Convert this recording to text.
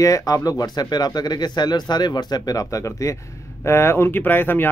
आप लोग व्हाट्सएप पे रब्ता करेंगे, सेलर सारे व्हाट्सएप पे रब्ता करते हैं। उनकी प्राइस हम यहाँ।